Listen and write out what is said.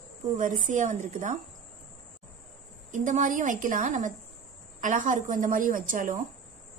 பூ வரிசையா வந்திருக்குதா? இந்த மாதிரியும் வைக்கலாம், நம்ம அழகா இருக்கும் இந்த மாதிரியும் வச்சாலும்.